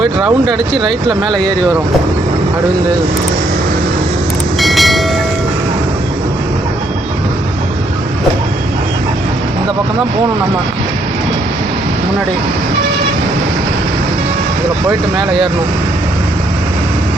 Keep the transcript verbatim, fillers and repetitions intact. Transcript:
போயிட்டு ரவுண்ட் அடித்து ரைட்டில் மேலே ஏறி வரும். அப்படி வந்து இந்த பக்கம் தான் போகணும் நம்ம முன்னாடி. இதில் போயிட்டு மேலே ஏறணும்.